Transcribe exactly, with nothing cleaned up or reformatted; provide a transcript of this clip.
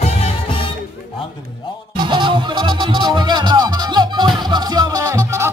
Ándele, vámonos. El hombre del grito de guerra, la puerta se abre.